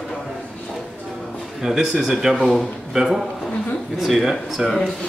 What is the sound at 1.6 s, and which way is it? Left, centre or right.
Speech, centre.